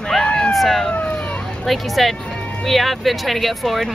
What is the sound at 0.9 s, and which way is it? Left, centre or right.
Speech, left.